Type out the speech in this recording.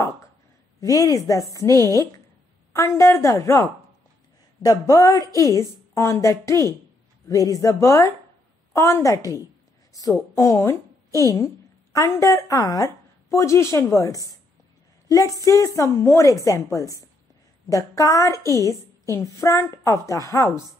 Where is the snake? Under the rock. The bird is on the tree. Where is the bird? On the tree. So on, in, under are position words. Let's see some more examples. The car is in front of the house.